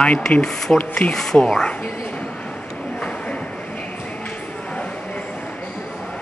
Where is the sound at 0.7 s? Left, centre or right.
Centre.